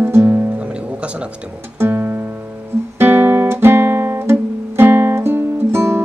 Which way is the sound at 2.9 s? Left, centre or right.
Right.